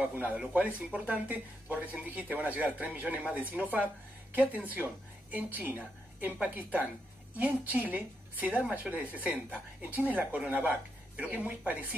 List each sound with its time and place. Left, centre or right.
0.0 s speech: right
5.3 s a woman's voice: right